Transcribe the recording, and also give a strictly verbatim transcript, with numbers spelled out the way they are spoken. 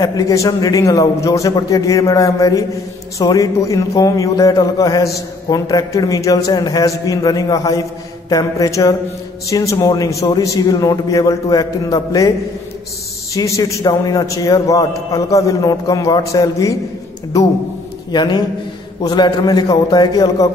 Application reading aloud, जोर से पढ़ती है। Dear madam, I am very sorry to inform you that Alka has contracted measles and has been running a high temperature since morning. Sorry she will not be able to act in the play. She sits down in a chair. What? Alka will not come. What shall we do? यानी उस letter में लिखा होता है कि अलका।